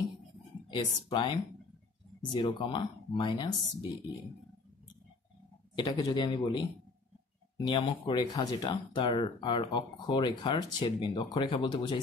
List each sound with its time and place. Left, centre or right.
0.7 s speech: centre
5.8 s speech: centre